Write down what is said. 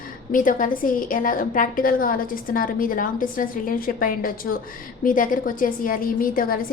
మీతో కలిసి ఎలా ప్రాక్టికల్గా ఆలోచిస్తున్నారు. మీది long distance relationship అయి ఉండొచ్చు. మీ దగ్గరకు వచ్చేసేయాలి, మీతో కలిసి.